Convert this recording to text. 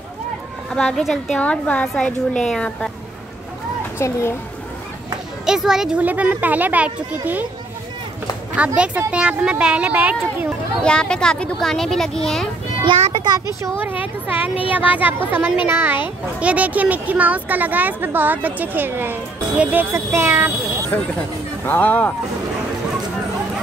अब आगे चलते हैं, और भी बहुत सारे झूले हैं यहाँ पर। चलिए, इस वाले झूले पे मैं पहले बैठ चुकी थी। आप देख सकते हैं यहाँ पे मैं पहले बैठ चुकी हूँ। यहाँ पे काफ़ी दुकानें भी लगी हैं। यहाँ पे काफ़ी शोर है तो शायद मेरी आवाज़ आपको समझ में ना आए। ये देखिए मिक्की माउस का लगा है, इसमें बहुत बच्चे खेल रहे हैं। ये देख सकते हैं आप। हाँ।